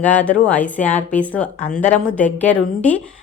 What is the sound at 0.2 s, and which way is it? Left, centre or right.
Speech, centre.